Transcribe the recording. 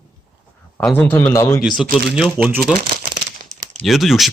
안성탕면 남은 게 있었거든요. 원조가. 얘도 60.